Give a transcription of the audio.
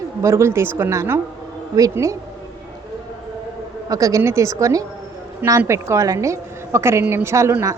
బొరుగులు తీసుకున్నాను. వీటిని ఒక గిన్నె తీసుకొని నానపెట్టుకోవాలండి. ఒక 2 నిమిషాలు.